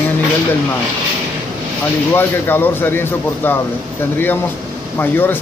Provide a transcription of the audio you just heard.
En el nivel del mar. Al igual que el calor sería insoportable, tendríamos mayores